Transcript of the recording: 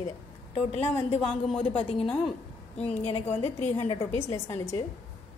டோட்டலாக வந்து வாங்கும்போது பார்த்திங்கன்னா எனக்கு வந்து 300 ருபீஸ் லெஸ் ஆனிச்சு.